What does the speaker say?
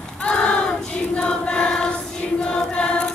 Oh, jingle bells, jingle bells.